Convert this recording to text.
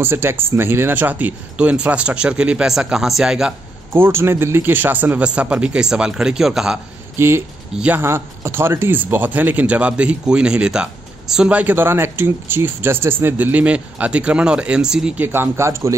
से टैक्स नहीं लेना चाहती तो इंफ्रास्ट्रक्चर के लिए पैसा कहां से आएगा। कोर्ट ने दिल्ली की शासन व्यवस्था पर भी कई सवाल खड़े किए और कहा कि यहां अथॉरिटीज बहुत हैं लेकिन जवाबदेही कोई नहीं लेता। सुनवाई के दौरान acting chief justice ने दिल्ली में अतिक्रमण और एमसीडी के कामकाज को।